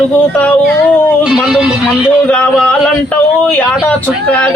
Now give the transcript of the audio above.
అడుగుతావు, మందు మందు కావాలంటావు, యాడ చుక్క.